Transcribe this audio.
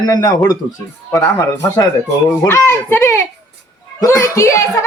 না না হড় তুলছে, আর আমার ভাষা দেখো হড়। এই সেরে, তুই কি এই?